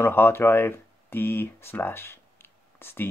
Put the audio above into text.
Hard drive D slash C.